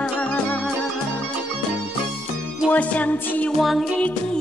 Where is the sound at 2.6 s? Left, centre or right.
Left.